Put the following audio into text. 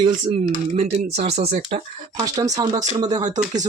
Maintain charge আছে একটা। First time sound বক্সের মধ্যে হয়তো কিছু।